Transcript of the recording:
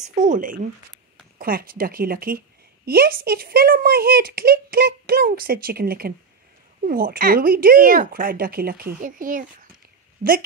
Falling, quacked Ducky Lucky. Yes, it fell on my head. Click, clack, clonk, said Chicken Licken. What will we do? Cried Ducky Lucky. The